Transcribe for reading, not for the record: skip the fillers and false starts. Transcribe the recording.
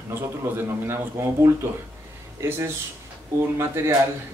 Nosotros los denominamos como bulto. Ese es un material.